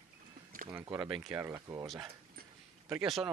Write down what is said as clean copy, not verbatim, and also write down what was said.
Non è ancora ben chiara la cosa. Perché sono